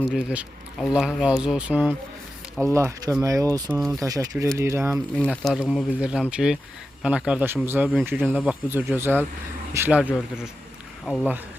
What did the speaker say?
Gedir. Allah razı olsun. Allah köməyi olsun. Təşəkkür eləyirəm. Minnətdarlığımı bildirirəm ki, Pənah qardaşımıza bugünkü gündə bax bu cür gözəl işlər gördürür. Allah.